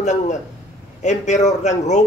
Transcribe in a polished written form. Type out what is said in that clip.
Ng emperor ng Rome.